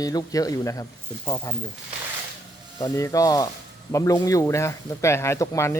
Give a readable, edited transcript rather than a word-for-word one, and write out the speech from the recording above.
ลูกเยอะอยู่นะครับ เป็นพ่อพันธุ์อยู่ ตอนนี้ก็บำรุงอยู่นะฮะตั้งแต่หายตกมัน